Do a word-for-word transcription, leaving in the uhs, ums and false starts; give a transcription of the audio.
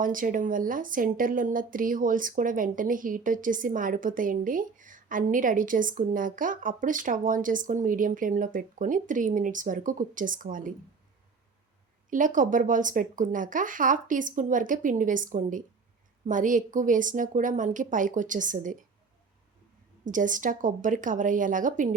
On చేయడం వల్ల సెంటర్లో ఉన్న త్రీ హోల్స్ కూడా వెంటనే హీట్ వచ్చేసి మాడిపోతాయండి. అన్నీ రెడీ చేసుకున్నాక అప్పుడు స్టవ్ ఆన్ చేసుకొని మీడియం ఫ్లేమ్లో పెట్టుకొని త్రీ మినిట్స్ వరకు కుక్ చేసుకోవాలి. ఇలా కొబ్బరి బాల్స్ పెట్టుకున్నాక half tea spoon వరకే పిండి వేసుకోండి. మరీ ఎక్కువ వేసినా కూడా మనకి పైకి వచ్చేస్తుంది. జస్ట్ ఆ కొబ్బరి కవర్ అయ్యేలాగా పిండి.